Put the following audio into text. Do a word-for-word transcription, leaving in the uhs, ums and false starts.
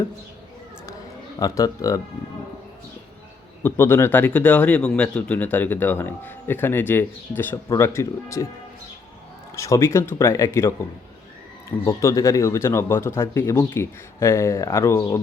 অর্থাৎ উৎপাদনের তারিখও দেওয়া হয়নি এবং মেয়াদ উত্তীর্ণের তারিখও দেওয়া হয়নি। এখানে যে যেসব প্রোডাক্টটি রয়েছে সবই কিন্তু প্রায় একই রকম। ভোক্তা অধিকারী অভিযান অব্যাহত থাকবে এবং কি আরও।